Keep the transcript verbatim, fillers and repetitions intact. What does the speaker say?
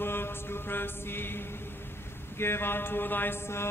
Works do proceed, give unto thy servant.